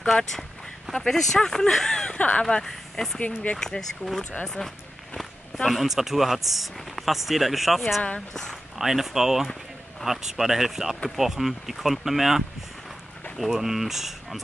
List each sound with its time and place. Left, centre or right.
0.1 s speech: centre
2.1 s speech: left
2.5 s speech: centre
3.2 s speech: left
3.5 s speech: centre
5.1 s speech: centre
8.3 s speech: centre
8.7 s speech: centre